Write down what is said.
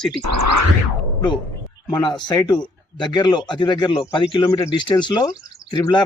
City. ఇప్పుడు మన site దగ్గరలో, అతి దగ్గరలో 10 కిలోమీటర్ డిస్టెన్స్లో RRR.